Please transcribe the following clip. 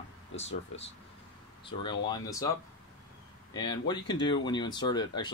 this surface. So we're going to line this up, and what you can do when you insert it, actually.